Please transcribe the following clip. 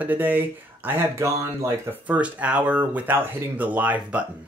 Today, I had gone like the first hour without hitting the live button.